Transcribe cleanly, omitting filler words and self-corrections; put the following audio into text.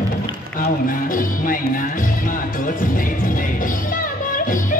आउना मैना माटो छिँदै छिँदै।